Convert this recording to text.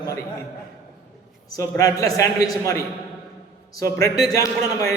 மாதிரி. So ப்ரெட்டில் sandwich மாதிரி. So bread jam கூட நம்ம.